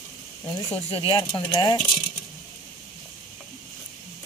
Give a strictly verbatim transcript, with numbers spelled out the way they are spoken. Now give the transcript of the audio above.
இது வந்து சொறி சொறியாக இருக்கும் அதில்.